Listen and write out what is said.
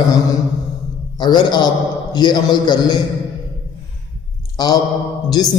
रहा हूँ। अगर आप ये अमल कर लें, आप जिस।